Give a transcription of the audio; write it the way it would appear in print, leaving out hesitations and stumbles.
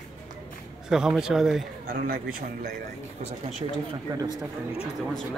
So how much are they? I don't like which one you like, because I can show you different kind of stuff and you choose the ones you like.